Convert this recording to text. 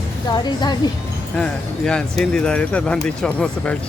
İdare eder diye. He, yani seni de idare eder, ben de hiç olmasa belki.